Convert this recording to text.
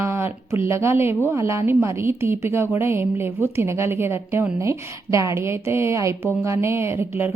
పుల్లగా లేవు, అలా అని మరీ తీపిగా కూడా ఏం లేవు, తినగలిగేటట్టే ఉన్నాయి. డాడీ అయితే అయిపోగానే రెగ్యులర్గా.